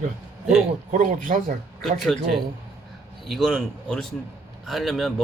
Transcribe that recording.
그런 것도 살살 가르쳐 줘. 이거는 어르신 하려면.